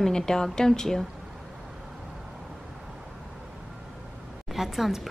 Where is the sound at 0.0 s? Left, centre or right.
Centre.